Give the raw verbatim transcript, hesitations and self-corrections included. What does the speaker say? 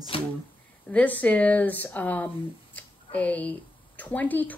This is um, a twenty